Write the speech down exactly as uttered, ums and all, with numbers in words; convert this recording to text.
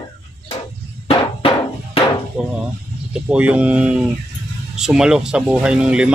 Po, oh. Ito po yung sumalo sa buhay ng lima.